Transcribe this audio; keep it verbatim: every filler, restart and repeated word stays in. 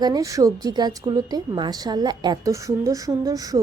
বাগানের সবজি গাছগুলোতে মাশাআল্লাহ এত সুন্দর সুন্দর।